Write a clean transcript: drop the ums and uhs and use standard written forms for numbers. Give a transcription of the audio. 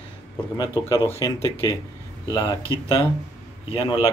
Porque me ha tocado gente que la quita y ya no la